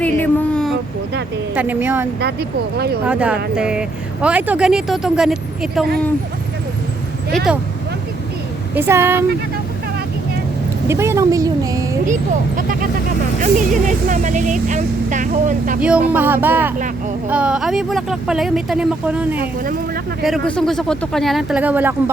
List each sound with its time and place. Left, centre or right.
0.0 s a sound: centre
1.5 s speech: centre
2.2 s speech: right
3.1 s speech: centre
7.3 s speech: centre
8.7 s speech: centre
10.8 s speech: centre
12.5 s vehicle: right
13.4 s speech: right
16.1 s speech: centre
19.4 s speech: right
20.2 s speech: centre